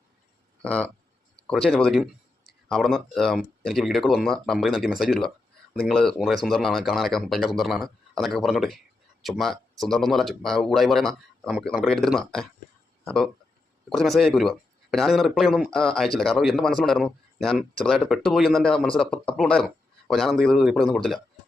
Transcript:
കുറച്ച് കഴിഞ്ഞപ്പോഴത്തേക്കും അവിടെ നിന്ന് എനിക്ക് വീഡിയോ കോൾ വന്ന നമ്പറിൽ നിന്ന് എനിക്ക് മെസ്സേജ് വരിക, നിങ്ങൾ വളരെ സുന്ദരനാണ്, കാണാനൊക്കെ ഭയങ്കര സുന്ദരനാണ് എന്നൊക്കെ പറഞ്ഞോട്ടെ. ചുമ്മാ സുന്ദരനൊന്നുമല്ല, ചുമ്മാ ഊടായി പറയുന്ന നമുക്ക് കരുതിരുന്ന. അപ്പോൾ കുറച്ച് മെസ്സേജ് ഒക്കെ വരിക. അപ്പോൾ ഞാനിതിന് റിപ്ലൈ ഒന്നും അയച്ചില്ല. കാരണം എന്റെ മനസ്സിലുണ്ടായിരുന്നു ഞാൻ ചെറുതായിട്ട് പെട്ടുപോയി എന്നെന്റെ മനസ്സിൽ അപ്പോൾ ഉണ്ടായിരുന്നു. അപ്പോൾ ഞാൻ എന്ത് ചെയ്തു, റിപ്ലൈ ഒന്നും കൊടുത്തില്ല.